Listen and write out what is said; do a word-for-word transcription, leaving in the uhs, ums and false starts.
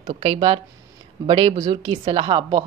तो कई बार बड़े बुजुर्ग की सलाह बहुत।